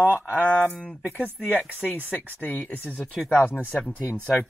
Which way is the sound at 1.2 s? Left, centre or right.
Right.